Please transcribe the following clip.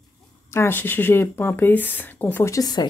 A XXG Pampers Comfort 7.